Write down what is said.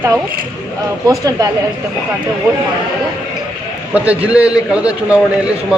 ತಾವು postal ballot ಮುಖಾಂತರ vote ಮಾಡ್ಬೋದು. ಮತ್ತು ಜಿಲ್ಲೆಯಲ್ಲಿ ಕಳೆದ ಚುನಾವಣೆಯಲ್ಲಿ ಸುಮಾರು.